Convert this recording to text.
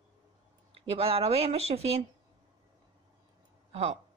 يبقى العربية ماشية فين؟ اهو.